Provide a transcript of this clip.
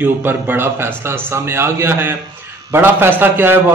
के ऊपर बड़ा फैसला सामने आ गया है। बड़ा फैसला क्या है वो?